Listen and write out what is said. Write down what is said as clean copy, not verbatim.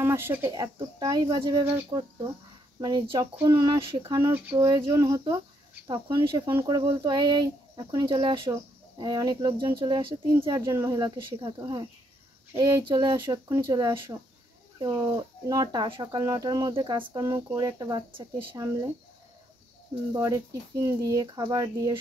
আমার সাথে এতটাই বাজে ব্যবহার করতো, মানে যখন ওনার শেখানোর প্রয়োজন হতো তখন সে ফোন করে বলতো, এই এই এখনই চলে আসো, এই অনেক লোকজন চলে আসে, 3-4 জন মহিলাকে শেখাতো, হ্যাঁ এই এই চলে আসো, এক্ষুনি চলে আসো। তো সকাল 9টার মধ্যে কাজকর্ম করে একটা বাচ্চাকে সামলে বরের টিফিন দিয়ে খাবার দিয়ে।